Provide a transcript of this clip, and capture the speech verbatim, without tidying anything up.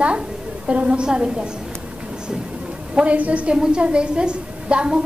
Pero no sabe qué hacer. Sí. Por eso es que muchas veces damos